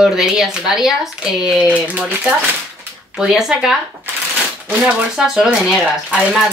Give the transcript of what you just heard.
Borderías varias, moritas. Podía sacar una bolsa solo de negras. Además,